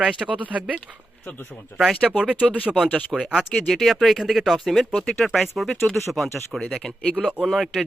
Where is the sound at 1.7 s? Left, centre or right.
Left.